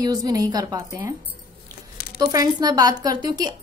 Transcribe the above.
Use भी नहीं कर पाते हैं। तो फ्रेंड्स, मैं बात करती हूँ कि